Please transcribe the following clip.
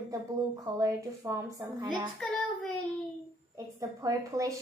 With the blue color to form some kind of... Which color will... It's the purplish.